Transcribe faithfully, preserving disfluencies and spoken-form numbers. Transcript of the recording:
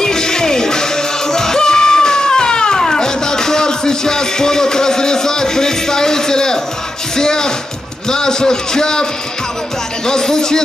Этот торт сейчас будут разрезать представители всех наших чап. Но случится.